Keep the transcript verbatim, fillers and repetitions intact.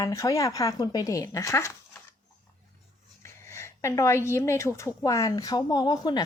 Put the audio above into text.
เขาอยากพาคุณไปเดทนะคะ เป็นรอยยิ้มในทุกๆวัน เขามองว่าคุณอะ